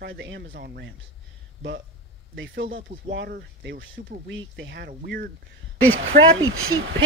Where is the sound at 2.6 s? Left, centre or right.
Right.